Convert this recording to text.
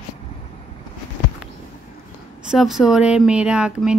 सब सो रहे, मेरा आँख में।